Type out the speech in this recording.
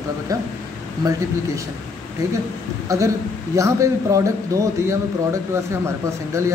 मतलब है क्या, मल्टीप्लिकेशन, ठीक है। अगर यहाँ पे भी प्रोडक्ट दो होती है, यहाँ पे प्रोडक्ट वैसे हमारे पास सिंगल ही।